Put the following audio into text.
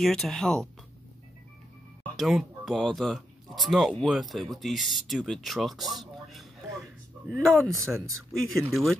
Here to help. Don't bother. It's not worth it with these stupid trucks. Nonsense. We can do it.